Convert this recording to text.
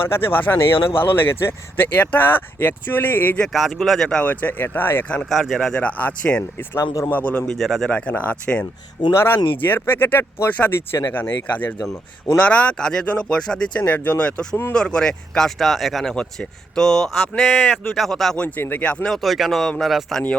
আমার কাছে ভাষা নেই, অনেক ভালো লেগেছে। তো এটা অ্যাকচুয়ালি এই যে কাজগুলো যেটা হয়েছে, এটা এখানকার যারা যারা আছেন, ইসলাম ধর্মাবলম্বী যারা যারা এখানে আছেন, ওনারা নিজের প্যাকেটের পয়সা দিচ্ছেন এখানে এই কাজের জন্য। ওনারা কাজের জন্য পয়সা দিচ্ছেন, এর জন্য এত সুন্দর করে কাজটা এখানে হচ্ছে। তো আপনি এক দুইটা কথা শুনছেন দেখি, আপনিও তো এখানে আপনারা স্থানীয়।